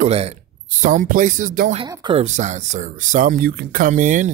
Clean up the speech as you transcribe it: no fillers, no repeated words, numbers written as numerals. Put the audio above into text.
That. Some places don't have curbside service. Some you can come in.